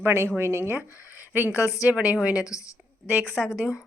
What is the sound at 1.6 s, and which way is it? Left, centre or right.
Speech, left.